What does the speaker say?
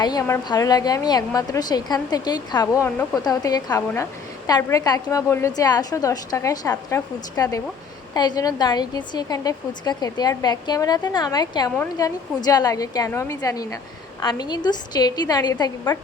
আমার ভালো লাগে, আমি একমাত্র সেইখান থেকেই খাবো, অন্য কোথাও থেকে খাবো না। তারপরে কাকিমা বললো যে আসো 10 টাকায় 7টা ফুচকা দেবো, তাই জন্য দাঁড়িয়ে গেছি এখানটায় ফুচকা খেতে। আর ব্যাক ক্যামেরাতে না আমায় কেমন জানি পূজা লাগে, কেন আমি জানি না। আমি কিন্তু স্ট্রেটই দাঁড়িয়ে থাকি, বাট।